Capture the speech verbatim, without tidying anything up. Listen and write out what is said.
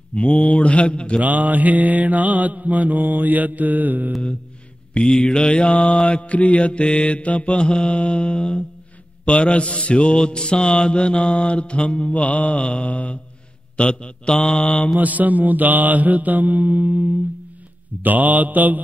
मूढग्राहेणात्मनो यत् पीडया क्रियते तपः परस्योत्सादनार्थं वा तत्तामसमुदाहृतम्। दातव्।